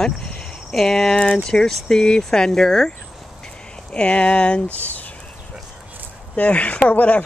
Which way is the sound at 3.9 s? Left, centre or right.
Left.